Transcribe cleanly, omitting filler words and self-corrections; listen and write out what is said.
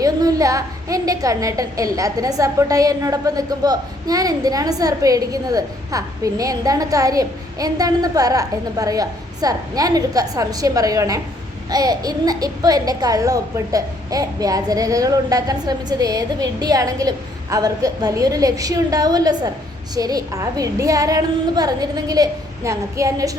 ഒന്നുമില്ല, എന്റെ കണ്ണേട്ടൻ എല്ലാത്തിനും സപ്പോർട്ടായി എന്നോടൊപ്പം നിൽക്കുമ്പോൾ ഞാൻ എന്തിനാണ് സാർ പേടിക്കുന്നത്? പിന്നെ എന്താണ് കാര്യം, എന്താണെന്ന് പറ എന്ന് പറയുക. സാർ, ഞാനൊരു സംശയം പറയുവാണേ. ഇന്ന് ഇപ്പോൾ എന്റെ കള്ള ഒപ്പിട്ട് വ്യാജരേഖകൾ ഉണ്ടാക്കാൻ ശ്രമിച്ചത് ഏത് വിഡ്ഢിയാണെങ്കിലും അവർക്ക് വലിയൊരു ലക്ഷ്യം ഉണ്ടാവുമല്ലോ സാർ. ശരി, ആ വിഡ്ഢി ആരാണെന്നൊന്ന് പറഞ്ഞിരുന്നെങ്കിൽ ഞങ്ങൾക്ക് ഈ അന്വേഷണം.